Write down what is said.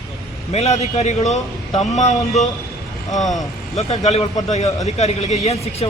ಮೇಲಾಧಿಕಾರಿಗಳು ತಮ್ಮ ಒಂದು ಲೋಕಾಯುಕ್ತ ದಾಳಿ ಒಳಪಟ್ಟ ಅಧಿಕಾರಿಗಳಿಗೆ ಏನು ಶಿಕ್ಷೆ.